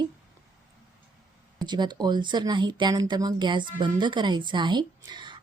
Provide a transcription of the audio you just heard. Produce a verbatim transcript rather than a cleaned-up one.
अजिबात ओलसर नाही. त्यानंतर मग गॅस बंद करायचा आहे.